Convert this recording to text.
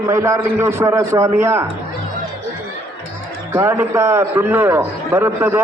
ಮೈಲಾರಲಿಂಗೇಶ್ವರ ಸ್ವಾಮಿಯ ಕಾರ್ಣಿಕ ಬಿಲ್ಲು ಬರುತ್ತದೆ.